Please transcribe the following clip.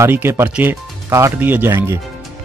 के पर्चे काट दिए जाएंगे।